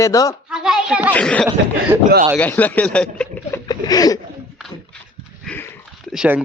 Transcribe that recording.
तो हागायला गेलाय. शंकर.